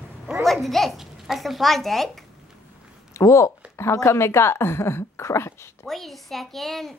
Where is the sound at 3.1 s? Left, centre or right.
Left.